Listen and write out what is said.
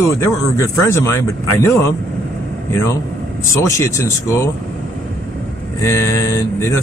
They weren't good friends of mine, but I knew them, you know, associates in school. And they